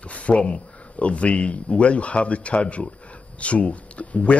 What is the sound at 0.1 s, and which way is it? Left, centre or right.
Speech, left.